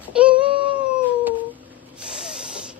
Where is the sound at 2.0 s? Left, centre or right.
Centre.